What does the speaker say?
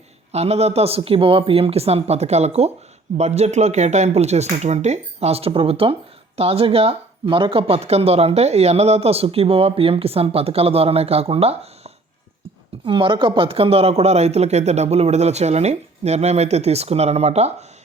Annadata Sukhibhava, PM Kisan పథకాలకు బడ్జెట్లో కేటాయింపులు చేసినటువంటి రాష్ట్ర ప్రభుత్వం తాజాగా మరొక పథకం ద్వారా, అంటే ఈ అన్నదాత సుఖీభవ, పిఎం కిసాన్ పథకాల ద్వారానే కాకుండా మరొక పథకం ద్వారా కూడా రైతులకైతే డబ్బులు విడుదల చేయాలని నిర్ణయం అయితే తీసుకున్నారనమాట.